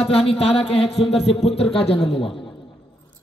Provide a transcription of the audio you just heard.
रानी तारा के एक सुंदर से पुत्र का जन्म हुआ।